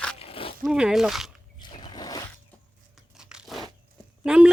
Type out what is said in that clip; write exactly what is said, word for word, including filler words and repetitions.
ไม่หายหรอก น้ำ